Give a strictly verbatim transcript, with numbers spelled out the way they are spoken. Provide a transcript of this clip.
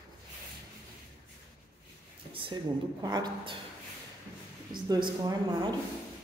Segundo quarto, os dois com armário.